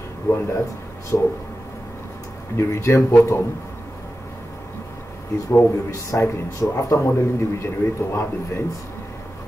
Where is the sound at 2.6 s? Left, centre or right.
Left.